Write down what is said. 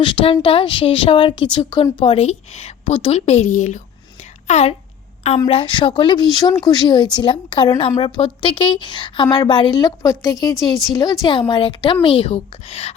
অনুষ্ঠানটা শেষ হওয়ার কিছুক্ষণ পরেই পুতুল বেরিয়ে এলো। আর আমরা সকলে ভীষণ খুশি হয়েছিলাম, কারণ আমরা প্রত্যেকেই, আমার বাড়ির লোক প্রত্যেকেই চেয়েছিল যে আমার একটা মেয়ে হোক।